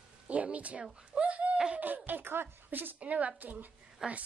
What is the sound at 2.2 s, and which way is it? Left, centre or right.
Speech, right.